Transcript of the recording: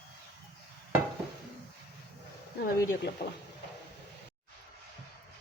நம்ம வீடியோக்குள்ளே போகலாம்.